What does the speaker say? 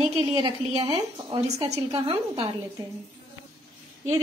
के लिए रख लिया है और इसका छिलका हम उतार लेते हैं। ये।